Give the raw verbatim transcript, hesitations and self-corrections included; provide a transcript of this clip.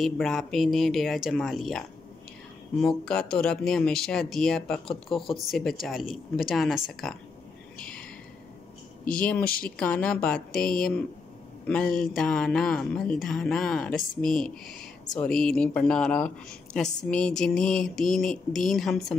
बुढ़ापे ने डेरा जमा लिया। मौका तो रब ने हमेशा दिया, पर ख़ुद को ख़ुद से बचा ली बचा ना सका। ये मुशरिकाना बातें, ये मलदाना मलदाना रस्में, सॉरी नहीं पढ़ना आ रहा, रस्में जिन्हें दीन दीन हम।